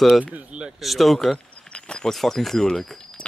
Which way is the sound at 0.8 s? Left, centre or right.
Centre.